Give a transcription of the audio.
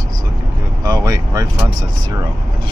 It's looking good. Oh wait, right front says 0. I just